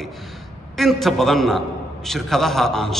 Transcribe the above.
Inta badanna shirkadaha aan.